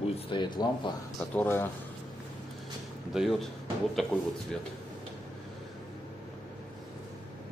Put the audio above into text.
Будет стоять лампа, которая дает вот такой вот свет.